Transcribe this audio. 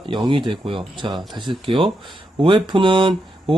0이 되고요. 자, 다시 쓸게요. OF는